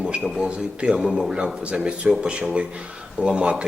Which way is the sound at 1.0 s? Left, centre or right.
Centre.